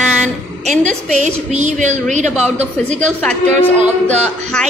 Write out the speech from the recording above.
And in this page, we will read about the physical factors of the high